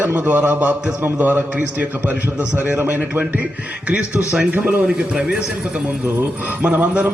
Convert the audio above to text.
జన్మ ద్వారా, బాప్తిస్మం ద్వారా క్రీస్తు యొక్క పరిశుద్ధ శరీరమైనటువంటి క్రీస్తు సంఘములోనికి ప్రవేశింపక ముందు మనమందరం.